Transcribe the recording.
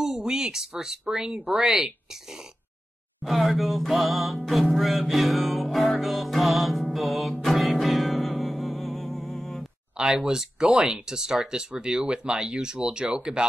Weeks for spring break. Arglefumph Book Review, Arglefumph Book Review. I was going to start this review with my usual joke about